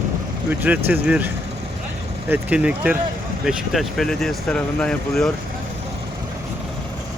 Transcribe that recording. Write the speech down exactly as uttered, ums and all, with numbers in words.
Ücretsiz bir etkinliktir. Beşiktaş Belediyesi tarafından yapılıyor.